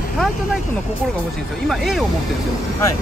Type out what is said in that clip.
ハートナイトの心が欲しいんですよ。今 A を持ってるんですよ。はい。